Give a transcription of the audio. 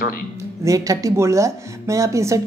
Rate 30 बोल रहा है। मैं यहाँ पे इंसर्ट।